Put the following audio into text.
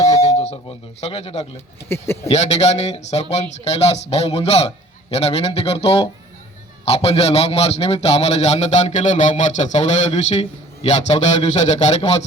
तुमचं सरपंच तुम्ही सगळ्याचे टाकले. या ठिकाणी सरपंच कैलास भाऊ मुंजाळ यांना विनंती करतो, आपण ज्या लॉंग मार्च निमित्त आम्हाला जे अन्नदान केलं लॉंग मार्चच्या 14व्या दिवशी, या 14व्या दिवसाच्या कार्यक्रमाचं.